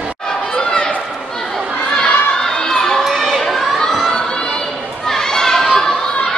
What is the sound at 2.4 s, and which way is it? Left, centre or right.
Crowd, centre.